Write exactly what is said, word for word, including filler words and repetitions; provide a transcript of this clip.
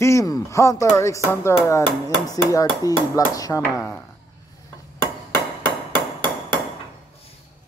Team Hunter X Hunter and M C R T Black Shama.